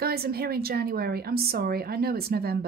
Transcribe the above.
Guys, I'm hearing January. I'm sorry. I know it's November.